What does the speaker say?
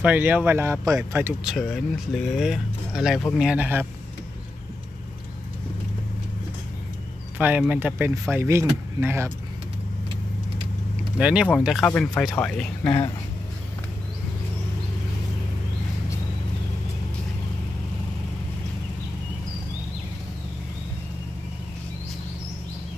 ไฟเลี้ยวเวลาเปิดไฟฉุกเฉินหรืออะไรพวกนี้นะครับ ไฟมันจะเป็นไฟวิ่งนะครับ เดี๋ยวนี้ผมจะเข้าเป็นไฟถอยนะฮะ